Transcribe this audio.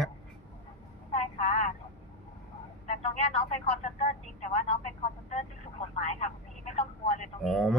ใช่ค่ะ แต่ตรงเนี้ยน้องเป็นคอลเซ็นเตอร์จริงแต่ว่าน้องเป็นคอลเซ็นเตอร์ที่ถูกกฎหมายค่ะคุณพี่ไม่ต้องกลัวเลยตรงนี้ อ๋อ